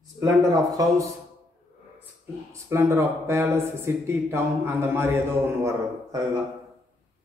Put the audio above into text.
Splendour of house, splendour of palace, city, town, அந்த மாதிரி ஏதோ ஒன்று வர்றது அதுதான்.